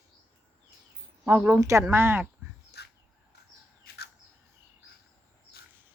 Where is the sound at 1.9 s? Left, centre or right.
Right.